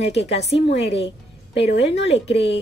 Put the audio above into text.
El que casi muere, pero él no le cree.